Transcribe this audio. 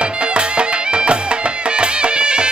(no speech)